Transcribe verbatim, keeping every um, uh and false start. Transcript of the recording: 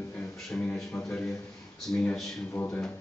przemieniać materię, zmieniać wodę.